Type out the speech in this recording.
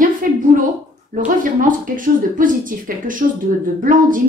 Bien fait le boulot, le revirement sur quelque chose de positif, quelque chose de blanc,